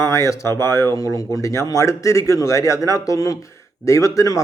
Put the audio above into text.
സഭായോഗങ്ങളും കൊണ്ട് ഞാൻ മടുത്തിരിക്കുന്നു. കാര്യം അതിനകത്തൊന്നും ദൈവത്തിന്.